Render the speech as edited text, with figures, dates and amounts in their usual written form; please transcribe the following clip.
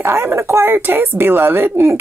I am an acquired taste, beloved.